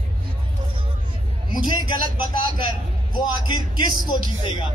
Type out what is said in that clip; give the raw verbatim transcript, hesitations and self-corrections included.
मुझे गलत बताकर वो आखिर किसको जीतेगा।